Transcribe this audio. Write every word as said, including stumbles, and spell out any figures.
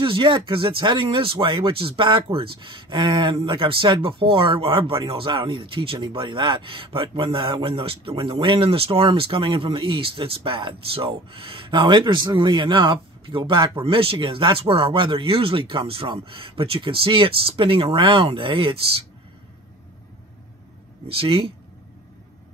Yet, because it's heading this way, which is backwards. And like I've said before, well, everybody knows I don't need to teach anybody that. But when the when the when the wind and the storm is coming in from the east, it's bad. So now, interestingly enough, if you go back where Michigan is, that's where our weather usually comes from. But you can see it's spinning around, eh? It's, you see?